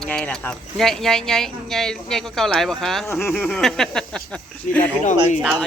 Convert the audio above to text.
ไงล่ะครับ ใหญ่ใหญ่ใหญ่ใหญ่ใหญ่ก็เก่าหลายบ่คะ นี่แหละพี่น้องนี่ ตาม